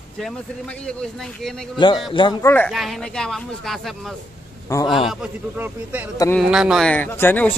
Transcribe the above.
James Rima iki ya wis nang kene iku. Lah engko lek Ya ngene iki awakmu wis kasep, Mas. Heeh. Soale apa ditutul pitik. Tenan kok. Jane wis.